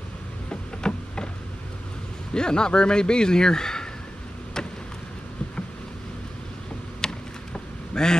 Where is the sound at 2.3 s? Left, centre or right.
Left.